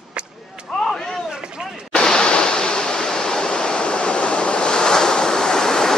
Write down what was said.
Oh, it is 720.